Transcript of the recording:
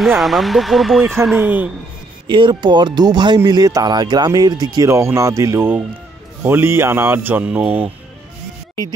আনন্দ করব এখানে। এরপর দু ভাই মিলে তারা গ্রামের দিকে রওনা দিল হোলি আনার জন্য।